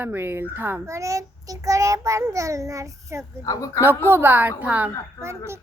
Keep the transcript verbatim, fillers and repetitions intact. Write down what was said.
मिळेल, थांब. पण तिकडे पण जळणार सगळे. नको बाळ, थांब. पण.